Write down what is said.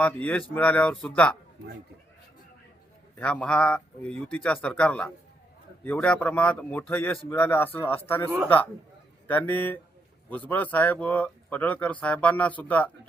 यश मिळाल्यावर सुद्धा ह्या महायुतीच्या सरकारला एवढ्या प्रमाणात मोठं यश मिळालं असं असताना सुद्धा त्यांनी भुजबळ साहेब व पडळकर साहेबांना सुद्धा.